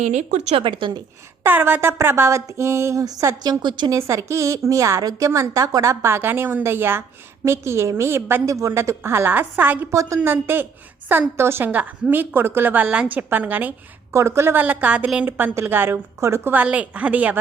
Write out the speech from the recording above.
కూర్చోబెడుతుంది. తర్వాత ప్రభావతి సత్యం కూర్చునేసరికి మీ ఆరోగ్యం అంతా కూడా బాగానే ఉందయ్యా, మీకు ఏమీ ఇబ్బంది ఉండదు, అలా సాగిపోతుందంతే సంతోషంగా మీ కొడుకుల వల్ల అని చెప్పాను. కానీ కొడుకుల వల్ల కాదులేండి పంతులు గారు, కొడుకు వల్లే. అది ఎవరు.